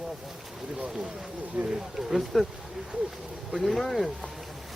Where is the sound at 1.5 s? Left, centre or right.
Right.